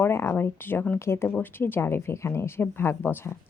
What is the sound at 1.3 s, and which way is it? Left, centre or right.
A woman's voice, left.